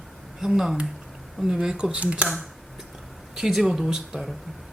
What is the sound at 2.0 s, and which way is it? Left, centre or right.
Speech, right.